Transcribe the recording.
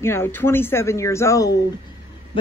27 years old.